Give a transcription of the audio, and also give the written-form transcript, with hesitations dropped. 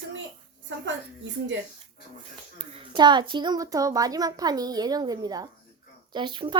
승리 3판 2승제. 자, 지금부터 마지막 판이 예정됩니다. 자, 심판.